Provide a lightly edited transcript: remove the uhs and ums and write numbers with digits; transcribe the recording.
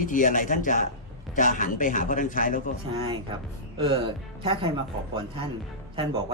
พิธีอะไรท่านจะหันไปหาพ่อท่านคล้ายแล้วก็ ใช่ครับ ถ้าใครมาขอพรท่าน ท่านบอกว่า